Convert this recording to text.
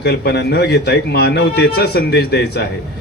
कल्पना न घेता एक मानवतेचा संदेश द्यायचा आहे.